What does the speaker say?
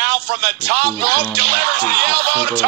Now from the top rope, delivers the elbow to